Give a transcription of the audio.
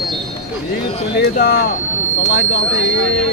నీకు తెలియదా? সবাই দলতে।